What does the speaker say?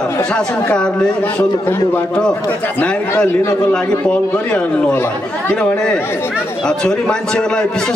प्रशासन कार्यालय सोलुखुम्बुबाट नागरिकता लिनको लागि पहल गरिहाल्नु होला, किनभने छोरी मान्छेहरूलाई विशेष।